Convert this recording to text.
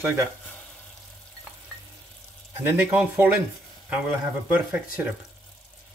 Like that. And then they can't fall in, and we'll have a perfect syrup.